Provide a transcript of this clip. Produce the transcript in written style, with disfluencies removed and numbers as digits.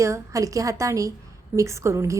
हलक्या हाताने मिक्स करून घेऊ.